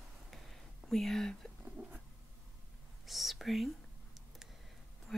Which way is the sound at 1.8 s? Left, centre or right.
Right.